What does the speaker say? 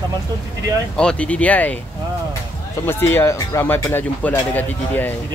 Taman Tun TTDI. Oh, TTDI. So mesti ramai pernah jumpa lah dekat TTDI.